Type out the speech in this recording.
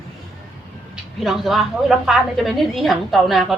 พี่น้องสิว่า เฮ้ย รำคาญเนี่ย จะเป็นเฮ็ดอีหยัง เกาหน้าเกา